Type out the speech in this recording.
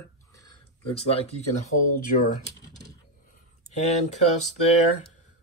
Looks like you can hold your handcuffs there.